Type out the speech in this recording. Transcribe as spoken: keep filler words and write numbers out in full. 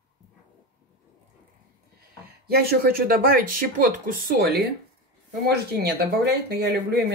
Я еще хочу добавить щепотку соли. Вы можете не добавлять, но я люблю именно.